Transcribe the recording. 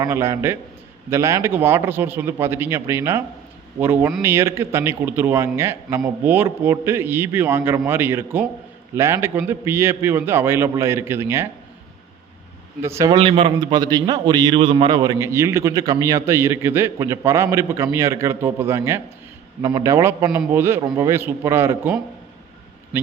Land. இந்த லேண்டுக்கு water source வந்து பார்த்துட்டிங்க அப்படின்னா ஒரு 1 இயருக்கு தண்ணி கொடுத்துருவாங்க. நம்ம போர் போட்டு ஈபி வாங்குற மாதிரி இருக்கும். லேண்டுக்கு வந்து பிஏபி வந்து அவைலபிளாக இருக்குதுங்க. இந்த செவல்னி மரம் வந்து பார்த்துட்டிங்கன்னா ஒரு 20 மரம் வருங்க. ஈல்டு கொஞ்சம் கம்மியாக தான் இருக்குது. கொஞ்சம் பராமரிப்பு கம்மியாக இருக்கிற தோப்பு தாங்க. நம்ம டெவலப் பண்ணும்போது ரொம்பவே சூப்பராக இருக்கும்.